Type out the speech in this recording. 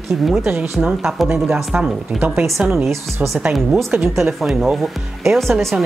Que muita gente não está podendo gastar muito. Então, pensando nisso, se você está em busca de um telefone novo, eu selecionei